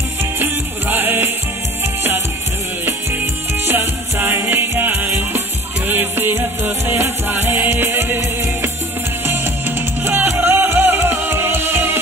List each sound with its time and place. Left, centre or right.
0.4 s music: right
3.6 s music: right
9.2 s music: right